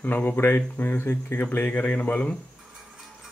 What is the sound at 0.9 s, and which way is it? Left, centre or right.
Speech, left.